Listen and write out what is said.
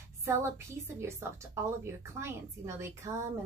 Sell a piece of yourself to all of your clients. You know, they come and